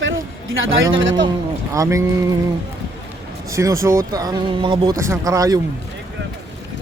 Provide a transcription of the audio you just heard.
Pero dinadayo talaga to. Aming sinusuot ang mga butas ng karayom.